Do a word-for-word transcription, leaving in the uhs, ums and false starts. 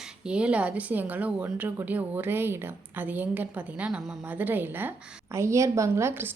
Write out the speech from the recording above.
ஏழு அதிசயங்களும் ஒன்று கூடிய ஒரே இடம் அது எங்கன்னு பார்த்தீங்கன்னா நம்ம மதுரையில் ஐயர் பங்களா. கிருஷ்ண.